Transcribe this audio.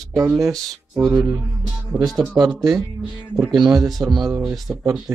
Cables por esta parte, porque no he desarmado esta parte.